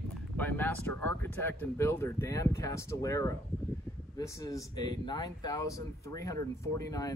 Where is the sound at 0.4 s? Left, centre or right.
Centre.